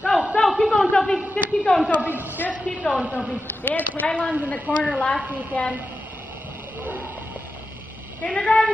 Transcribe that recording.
Go, go, keep going, Sophie. Just keep going, Sophie. Just keep going, Sophie. They had pylons in the corner last weekend. Kindergarten.